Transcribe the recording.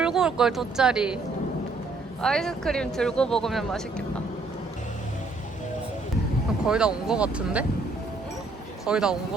들고 올 걸 돗자리. 아이스크림 들고 먹으면 맛있겠다. 거의 다 온 거 같은데? 거의 다 온 거.